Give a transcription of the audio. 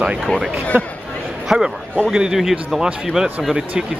Iconic. However, what we're going to do here just in the last few minutes, I'm going to take you